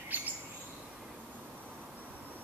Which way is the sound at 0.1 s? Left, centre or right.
Right.